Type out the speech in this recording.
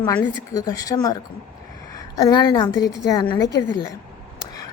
மனசுக்கு கஷ்டமாக இருக்கும். அதனால் நான் திருட்டு நினைக்கிறதில்ல.